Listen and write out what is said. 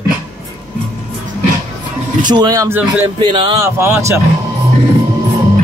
Mi chew di yams dem fi dem play inna half and watch out.